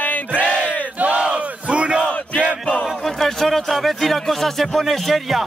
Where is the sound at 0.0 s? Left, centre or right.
Left.